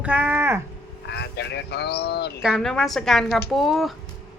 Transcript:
ค่ะ เจริญพร กราบนมัสการค่ะปู่